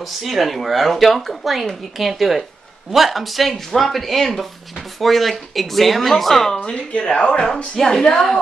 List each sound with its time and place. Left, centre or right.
0.0 s speech: centre
6.6 s a woman's voice: left